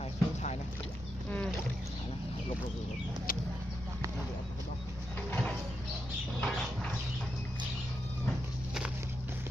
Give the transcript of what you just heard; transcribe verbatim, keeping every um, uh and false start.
ถ่ายถ่ายนะ อืม ถ่ายนะหลบหลบหลบหลบ เดี๋ยวเอาไปบอก